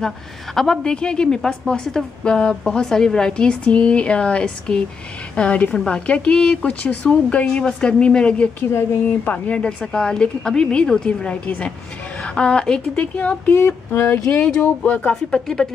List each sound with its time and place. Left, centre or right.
0.6 s a woman's voice: centre
8.5 s speech: left
9.5 s a woman's voice: centre
13.0 s speech: left
13.5 s speech: left
14.3 s speech: left
15.3 s a woman's voice: centre